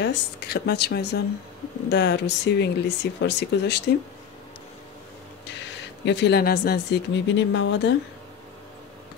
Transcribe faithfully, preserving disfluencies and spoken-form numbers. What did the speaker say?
است که خدمت شما عزیزان در روسی و انگلیسی، فارسی گذاشتیم. دیگه فعلا از نزدیک می‌بینیم مواد.